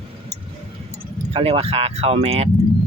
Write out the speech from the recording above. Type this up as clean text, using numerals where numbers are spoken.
เขาเรียกว่าขาเข้าแมส.